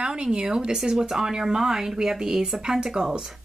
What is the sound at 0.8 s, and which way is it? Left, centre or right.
Speech, centre.